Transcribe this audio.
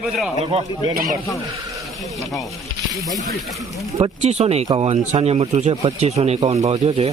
લખો, બે નંબર. 2551 સાનિયા મરચું છે, 2551 ભાવ થયો છે.